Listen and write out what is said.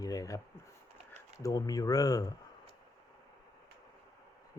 เลยครับ โดมิเรอร์